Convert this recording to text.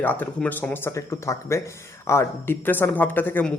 রাতের ঘুমের সমস্যাটা একটু থাকবে। আর ডিপ্রেশন ভাবটা থেকে।